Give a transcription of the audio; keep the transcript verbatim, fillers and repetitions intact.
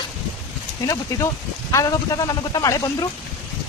ಏನೋ ಬಿಟ್ಟಿದ್ದು ಆಗಾಗ ಬಿಟ್ಟದ ನಮಗೆ ಗೊತ್ತಾ. ಮಳೆ ಬಂದ್ರು.